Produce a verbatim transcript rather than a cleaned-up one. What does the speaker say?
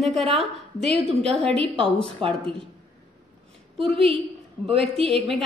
करा, देव तुमच्यासाठी पाऊस पाडतील. पूर्वी व्यक्ती एकमेकांना.